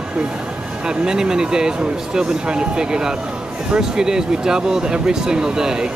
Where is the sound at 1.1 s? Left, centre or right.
Centre.